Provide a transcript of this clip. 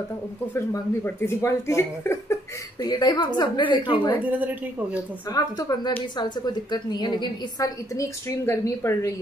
था, उनको फिर मांगनी पड़ती थी बाल्टी। तो ये टाइम हम सबने देखा हुआ है। धीरे धीरे ठीक हो गया था। अब तो 15-20 साल से कोई दिक्कत नहीं है, लेकिन इस साल इतनी एक्सट्रीम गर्मी पड़ रही।